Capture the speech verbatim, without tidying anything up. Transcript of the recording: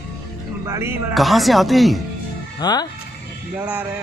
कहाँ से आते हैं? हाँ।